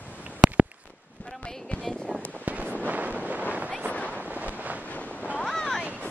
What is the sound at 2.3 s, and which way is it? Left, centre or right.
Wind noise, right.